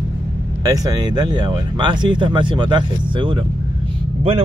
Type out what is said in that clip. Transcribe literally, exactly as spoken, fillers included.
Esa en Italia, bueno. Ah, sí, esta es Máximo Tajes, seguro. Bueno.